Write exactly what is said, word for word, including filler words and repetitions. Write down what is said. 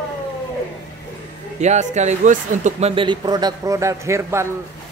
Ya, sekaligus untuk membeli produk-produk herbal.